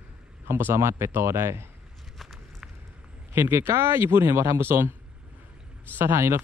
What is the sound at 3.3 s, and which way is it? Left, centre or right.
Speech, right.